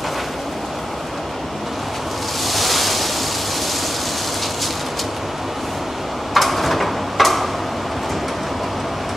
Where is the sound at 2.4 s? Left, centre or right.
Centre.